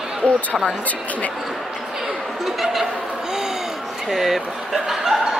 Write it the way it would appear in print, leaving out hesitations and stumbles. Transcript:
오, 잘 안 찍히네. 대박.